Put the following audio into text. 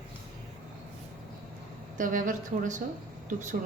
तव्यावर थोडंसं तूप सोडून.